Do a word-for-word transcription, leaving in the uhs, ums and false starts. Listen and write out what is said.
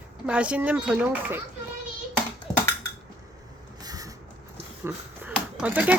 맛있는 분홍색. 어떻게?